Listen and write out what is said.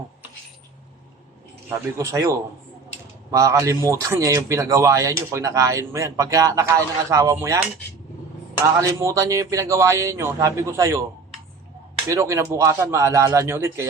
Sabi ko sa'yo, makakalimutan niya yung pinagawayan niyo pag nakain mo yan. Pagka nakain ng asawa mo yan, makakalimutan niya yung pinagawayan niyo, sabi ko sa'yo. Pero kinabukasan, maalala niya ulit. Kaya